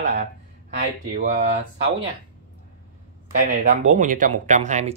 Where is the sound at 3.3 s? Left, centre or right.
Right.